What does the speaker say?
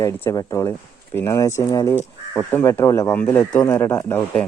അടിച്ച പെട്രോള്. പിന്നെന്ന് വെച്ച് കഴിഞ്ഞാൽ ഒട്ടും പെട്രോളില്ല, പമ്പിലെത്തുമെന്ന് വരെ ഡൗട്ടാണ്.